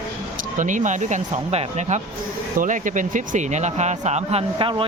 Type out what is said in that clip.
ตัวนี้มาด้วยกัน 2 แบบนะครับ ตัวแรกจะเป็น Flip 4ในราคา